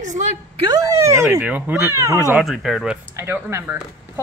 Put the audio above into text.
These look good. Yeah, they do. Who is Audrey paired with? I don't remember.